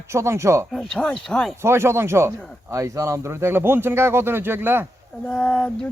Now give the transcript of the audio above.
শতাংশ? 6, 6। 6 শতাংশ। আইসা আলহামদুলিল্লাহ। এগুলা বুনছেন কাকা কত নিচে এগুলা? এটা।